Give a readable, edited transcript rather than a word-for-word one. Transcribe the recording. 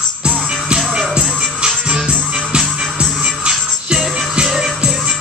Shift, shift.